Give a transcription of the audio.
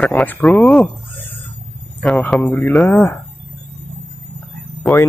Mas Bro. Alhamdulillah. Poin.